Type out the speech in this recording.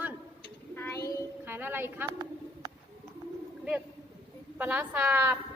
ไข่ ไข่แล้วอะไรครับ เรียกปลาร้าสับ